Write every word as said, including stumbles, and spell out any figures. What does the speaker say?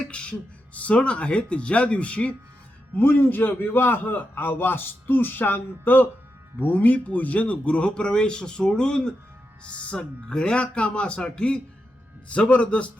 सण आहेत ज्या दिवशी मुंज, विवाह, वास्तुशांत, भूमिपूजन, गृहप्रवेश सोडून सगळ्या कामासाठी जबरदस्त.